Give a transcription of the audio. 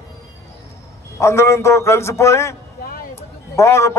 అందరితో కలిసిపోయి బాగా.